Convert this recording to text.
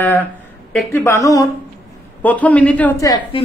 একটি বানর প্রথম মিনিটে হচ্ছে একটি।